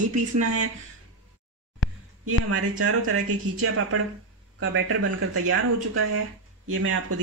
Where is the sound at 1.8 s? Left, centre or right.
Left.